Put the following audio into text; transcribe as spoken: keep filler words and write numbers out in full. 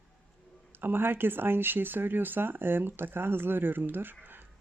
Ama herkes aynı şeyi söylüyorsa e, mutlaka hızlı örüyorumdur.